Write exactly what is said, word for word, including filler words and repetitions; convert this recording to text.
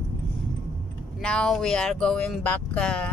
Now we are going back uh,